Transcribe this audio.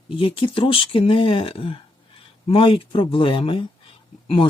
Які трошки не мають проблеми.